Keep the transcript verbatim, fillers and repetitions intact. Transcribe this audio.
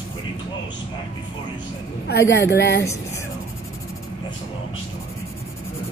Pretty close back before his... Uh, I got glasses. Hell, that's a long story.